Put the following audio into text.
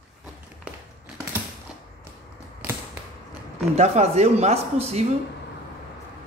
Tentar fazer o máximo possível.